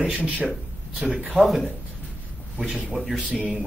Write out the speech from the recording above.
Relationship to the covenant, which is what you're seeing.